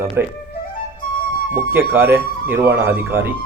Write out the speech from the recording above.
ಅಂದರೆ ಮುಖ್ಯ ಕಾರ್ಯನಿರ್ವಹಣಾಧಿಕಾರಿ.